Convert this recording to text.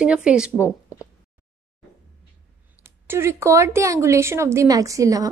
A facebow. To record the angulation of the maxilla,